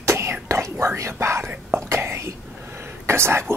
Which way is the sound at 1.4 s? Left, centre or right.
Right.